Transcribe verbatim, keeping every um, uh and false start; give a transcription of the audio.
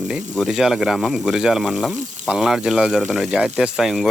గురిజాల గ్రామం, గురిజాల మండలం, పల్నాడు జిల్లాలో జరుగుతున్న జాతీయ స్థాయి ఒంగోలు.